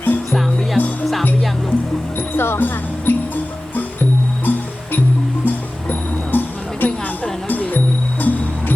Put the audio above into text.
สามหรือยังสามหรือยังลูก สองค่ะ มันไม่ค่อยงามเท่าไหร่เนาะยืน